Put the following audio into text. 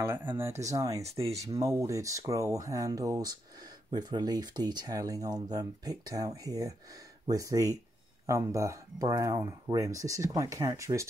And their designs, these moulded scroll handles with relief detailing on them, picked out here with the umber brown rims. This is quite characteristic.